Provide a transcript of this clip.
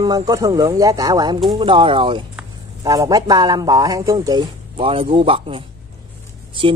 Có thương lượng giá cả và em cũng có đo rồi. Là 1m35 bò ha chú anh chị. Bò này gu bật nè. Xin.